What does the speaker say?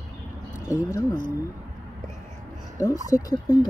Leave it alone. Don't stick your finger.